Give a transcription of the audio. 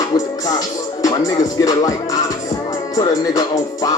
With the cops, my niggas get it like ops. Put a nigga on fire.